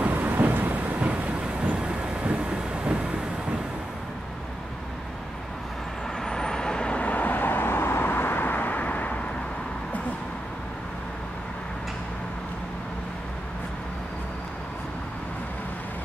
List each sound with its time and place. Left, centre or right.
0.0 s train: right
6.2 s vehicle: centre; by 9.2 s left